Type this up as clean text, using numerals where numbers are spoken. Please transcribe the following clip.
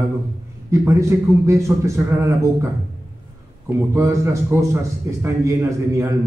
Y parece que un beso te cerrara la boca, como todas las cosas están llenas de mi alma.